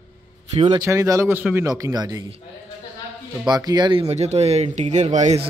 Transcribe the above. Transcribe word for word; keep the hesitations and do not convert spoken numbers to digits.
Fuel अच्छा नहीं डालोगे उसमें भी नॉकिंग आ जाएगी। तो बाकी यार मुझे तो इंटीरियर वाइज।